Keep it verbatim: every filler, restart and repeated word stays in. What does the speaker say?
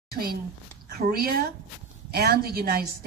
Between Korea and the United States.